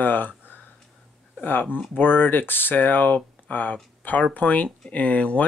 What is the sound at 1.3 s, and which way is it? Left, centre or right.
Speech, left.